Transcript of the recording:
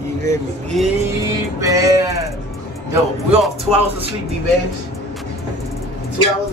You hear me? D-Bass. Yo, we off 2 hours of sleep, D-Bass. 2 hours.